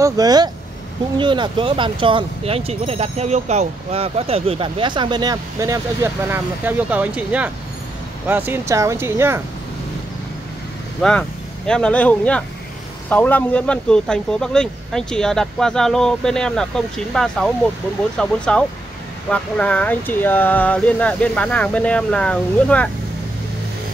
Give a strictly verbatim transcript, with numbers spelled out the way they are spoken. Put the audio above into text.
Ghế cũng như là cỡ bàn tròn thì anh chị có thể đặt theo yêu cầu và có thể gửi bản vẽ sang bên em, bên em sẽ duyệt và làm theo yêu cầu anh chị nhá. Và xin chào anh chị nhá. Và em là Lê Hùng nhá, sáu mươi lăm Nguyễn Văn Cừ, thành phố Bắc Ninh. Anh chị đặt qua Zalo bên em là không chín ba sáu một bốn bốn sáu bốn sáu, hoặc là anh chị uh, liên hệ bên bán hàng bên em là Nguyễn Huệ.